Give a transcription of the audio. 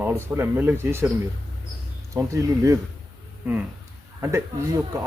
4 సార్లు ఎమ్మెల్యే చేశారు మీరు, సొంత ఇల్లు లేదు. అంటే ఈ యొక్క